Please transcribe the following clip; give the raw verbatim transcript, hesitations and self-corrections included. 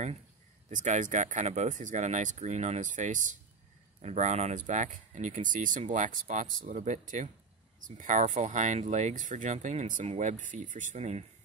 This guy's got kind of both. He's got a nice green on his face and brown on his back, and you can see some black spots a little bit too. Some powerful hind legs for jumping and some webbed feet for swimming.